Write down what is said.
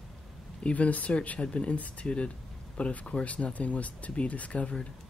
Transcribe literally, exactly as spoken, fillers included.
Even a search had been instituted, but of course nothing was to be discovered.